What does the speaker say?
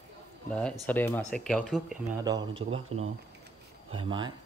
Đấy, sau đây em sẽ kéo thước em đo lên cho các bác cho nó thoải mái.